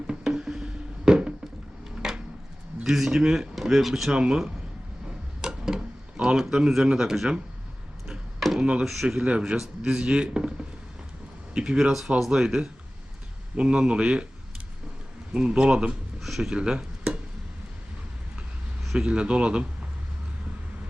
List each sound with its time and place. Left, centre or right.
0.1 s music: centre
2.0 s a sound: centre
2.8 s speech: centre
4.1 s speech: centre
5.0 s tick-tock: centre
6.1 s speech: centre
8.5 s a sound: right
8.8 s speech: centre
9.0 s speech: right
15.3 s speech: centre
16.2 s speech: centre
18.9 s speech: right